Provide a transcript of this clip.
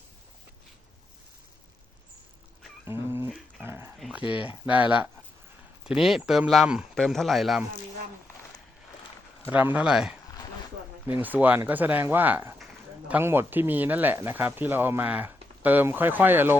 โอเค ได้ละ ทีนี้เติมลำเติมเท่าไหร่ลำ ลำเท่าไหร่ หนึ่งส่วนก็แสดงว่า ทั้งหมดที่มีนั่นแหละนะครับ ที่เราเอามาเติมค่อยๆลง